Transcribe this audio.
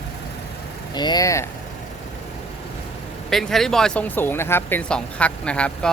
นี่ เป็นแคลรี่บอยทรงสูงนะครับ เป็น2พักนะครับก็